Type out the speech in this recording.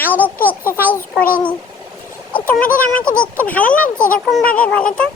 বাইরে একটু এক্সারসাইজ করে নিই। তোমাদের আমাকে দেখতে ভালো লাগছে এরকম ভাবে বলো তো?